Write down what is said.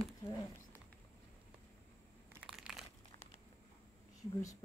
First. Sugar.